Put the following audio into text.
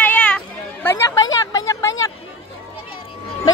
Ya. Banyak, banyak, banyak, banyak.